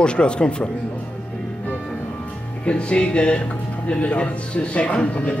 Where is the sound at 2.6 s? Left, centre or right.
Left.